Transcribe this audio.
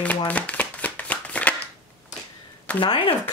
One. Nine of